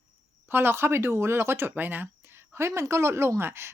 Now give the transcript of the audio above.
พอเราเข้าไปดูแล้วเราก็จดไว้นะ เฮ้ยมันก็ลดลงอะ